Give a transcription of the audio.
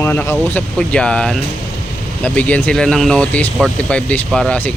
Mga nakausap ko dyan, nabigyan sila ng notice 45 days para.